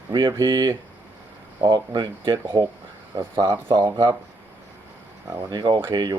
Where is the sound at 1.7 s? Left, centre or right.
Right.